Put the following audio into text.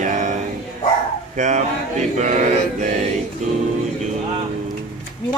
Happy birthday to you.